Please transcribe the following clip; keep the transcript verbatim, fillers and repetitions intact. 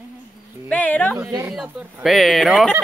Pero. Pero.